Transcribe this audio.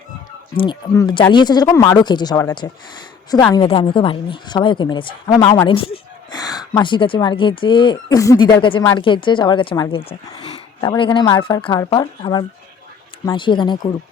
জ্বালিয়েছে যেরকম, মারও খেয়েছে সবার কাছে। শুধু আমি বাদে, আমি ওকে মারিনি, সবাই ওকে মেরেছে। আমার মাও মারেনি, মাসির কাছে মার খেয়েছে, দিদার কাছে মার খেয়েছে, সবার কাছে মার খেয়েছে। তারপর এখানে মার ফার খাওয়ার পর আমার মাসি এখানে।